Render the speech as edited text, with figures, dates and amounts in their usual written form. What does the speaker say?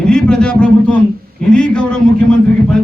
ఇది ప్రజాప్రభుత్వం, ఇది గౌరవ ముఖ్యమంత్రికి.